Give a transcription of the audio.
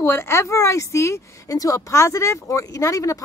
Whatever I see into a positive, or not even a